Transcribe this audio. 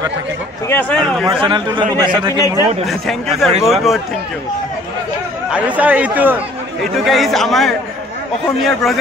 থাকিব। ঠিকে আছে। আৰু তোমাৰ চেনেলটোলৈ শুভেচ্ছা থাকিল মোৰ। Thank you sir, বহুত বহুত thank you. আৰু ছাৰ, এইটো গাইজ আমাৰ অসমীয়াৰ।